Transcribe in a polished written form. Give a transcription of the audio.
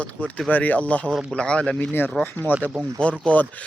করতে পারি, আল্লাহ রাব্বুল আলামিনের রহমত এবং বরকত।